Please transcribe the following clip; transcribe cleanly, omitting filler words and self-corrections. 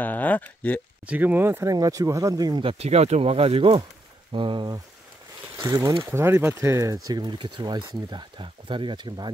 예. 지금은 산행 마치고 하산 중입니다. 비가 좀 와가지고 지금은 고사리 밭에 지금 이렇게 들어와 있습니다. 자, 고사리가 지금 많이.